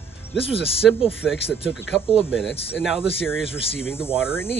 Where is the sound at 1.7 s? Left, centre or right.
Centre.